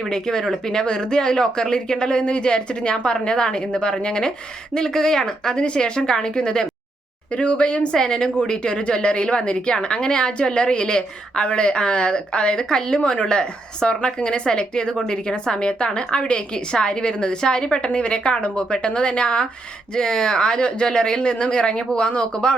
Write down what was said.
ഇവിടേക്ക് വരുള്ളൂ. പിന്നെ വെറുതെ അത് ലോക്കറിൽ ഇരിക്കണ്ടല്ലോ എന്ന് വിചാരിച്ചിട്ട് ഞാൻ പറഞ്ഞതാണ് എന്ന് പറഞ്ഞ് അങ്ങനെ നിൽക്കുകയാണ്. അതിനുശേഷം കാണിക്കുന്നത് രൂപയും സേനനും കൂടിയിട്ട് ഒരു ജ്വല്ലറിയിൽ വന്നിരിക്കുകയാണ്. അങ്ങനെ ആ ജ്വല്ലറിയിൽ അവള് അതായത് കല്ലുമോനുള്ള സ്വർണ്ണമൊക്കെ ഇങ്ങനെ സെലക്ട് ചെയ്ത് കൊണ്ടിരിക്കുന്ന സമയത്താണ് അവിടേക്ക് ഷാരി വരുന്നത്. ഷാരി പെട്ടെന്ന് ഇവരെ കാണുമ്പോൾ പെട്ടെന്ന് തന്നെ ആ ജ്വല്ലറിയിൽ നിന്നും ഇറങ്ങി പോകാൻ നോക്കുമ്പോൾ